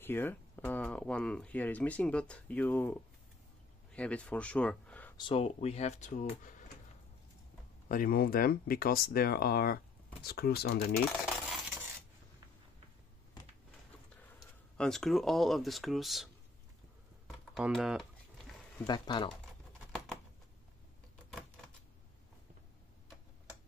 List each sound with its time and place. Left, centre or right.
0.0 s speech: centre
5.1 s speech: left
7.9 s speech: left
11.3 s a sound: centre
14.8 s speech: centre
17.3 s computer keyboard: centre
18.8 s speech: centre
21.3 s typewriter: centre